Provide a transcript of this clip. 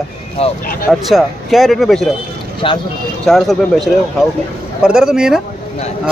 हाँ। अच्छा, क्या रेट में बेच रहे हो? 400। 400 रुपये में बेच रहे हो। हाँ, पर्दा तो नहीं है ना? नहीं।